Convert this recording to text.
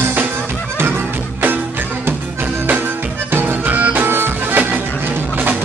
(no speech)